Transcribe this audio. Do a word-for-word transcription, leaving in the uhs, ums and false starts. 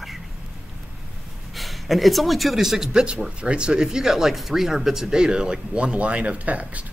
And it's only two fifty-six bits worth, right? So if you got like three hundred bits of data, like one line of text,